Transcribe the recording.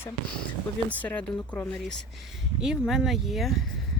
Бо він всередину крони ріс. І в мене є.